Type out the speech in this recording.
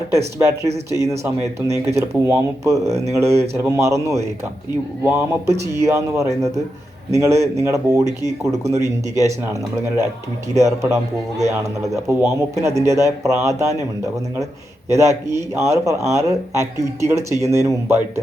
Test batteries ചെയ്യുന്ന സമയത്തും നിങ്ങൾക്ക് ചിലപ്പോൾ വാമപ്പ് നിങ്ങൾ ചിലപ്പോൾ മറന്നു പോയേക്കാം. ഈ വാമപ്പ് ചെയ്യുക എന്ന് പറയുന്നത് നിങ്ങൾ നിങ്ങളുടെ ബോഡിക്ക് കൊടുക്കുന്നൊരു ഇൻഡിക്കേഷനാണ്, നമ്മളിങ്ങനെ ഒരു ആക്ടിവിറ്റിയിൽ ഏർപ്പെടാൻ പോവുകയാണെന്നുള്ളത്. അപ്പോൾ വാമപ്പിന് അതിന്റേതായ പ്രാധാന്യമുണ്ട്. അപ്പോൾ നിങ്ങൾ ഈ ആറ് ആക്ടിവിറ്റികൾ ചെയ്യുന്നതിന് മുമ്പായിട്ട്.